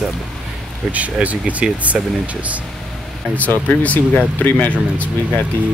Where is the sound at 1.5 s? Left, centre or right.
Right.